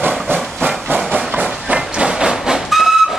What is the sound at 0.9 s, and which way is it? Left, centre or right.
Train, right.